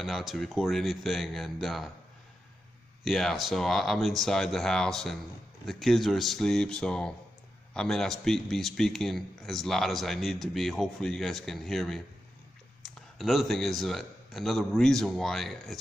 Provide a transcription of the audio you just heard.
Now to record anything, and yeah, so I'm inside the house and the kids are asleep, so I may not be speaking as loud as I need to be. Hopefully you guys can hear me. Another thing is that another reason why it's